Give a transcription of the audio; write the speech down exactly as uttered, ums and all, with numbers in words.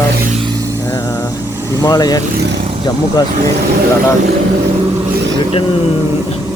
Himalayan, Jammu Kashmir, Ladakh. Return.